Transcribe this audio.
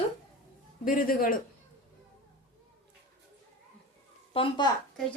ಬಿರುದುಗಳು. Pampa.